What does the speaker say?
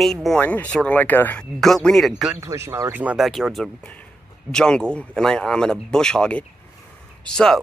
Need one, sort of like a good, we need a good push mower because my backyard's a jungle and I'm gonna bush hog it. So,